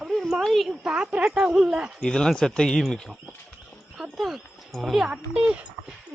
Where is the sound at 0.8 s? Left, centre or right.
Centre.